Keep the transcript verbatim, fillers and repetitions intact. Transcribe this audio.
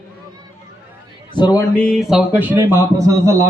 सर्वांनी सावकाशीने महाप्रसादाचा लाभ.